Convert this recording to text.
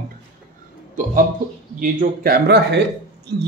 तो अब ये जो कैमरा है।